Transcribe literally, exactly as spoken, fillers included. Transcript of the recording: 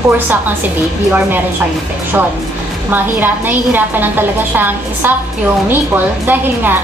Poor suck si baby or meron siyang infection. Mahirap, nahihirapan lang talaga siyang i-suck yung nipple dahil nga.